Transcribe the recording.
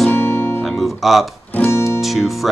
I move up 2 frets.